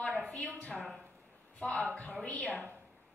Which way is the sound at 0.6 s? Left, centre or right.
Centre.